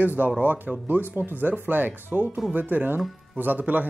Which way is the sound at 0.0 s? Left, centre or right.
Right.